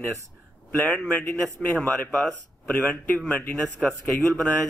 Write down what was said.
Planned maintenance में हमारे पास preventive maintenance का स्केड्यूल बनाया।